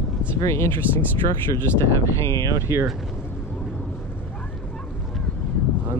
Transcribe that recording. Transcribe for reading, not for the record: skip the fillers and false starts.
It's a very interesting structure just to have hanging out here on